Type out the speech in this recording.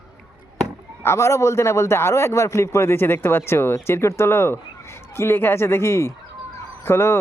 আবারও বলতে না বলতে আরও একবার ফ্লিপ করে দিয়েছে, দেখতে পাচ্ছ। চিরকুট তোলো, কি লেখা আছে দেখি, খোলো।